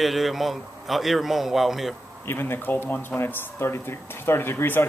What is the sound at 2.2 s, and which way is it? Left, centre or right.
Speech, left.